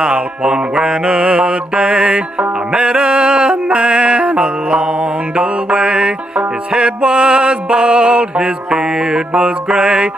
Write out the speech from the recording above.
Out one winter day, I met a man along the way. His head was bald, his beard was gray.